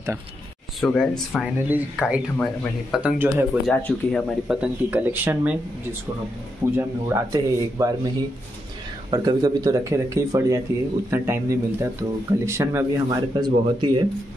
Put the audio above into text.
So guys finally kite हमारी पतंग जो है वो जा चुकी है हमारी पतंग की कलेक्शन में, जिसको हम पूजा में उड़ाते हैं एक बार में ही, और कभी कभी तो रखे रखे ही फट जाती है, उतना टाइम नहीं मिलता। तो कलेक्शन में अभी हमारे पास बहुत ही है।